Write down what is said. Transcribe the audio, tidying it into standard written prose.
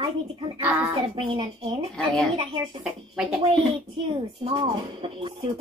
Eyes need to come out instead of bringing them in. And to me, that hair is just Right there. Way too small. But a super.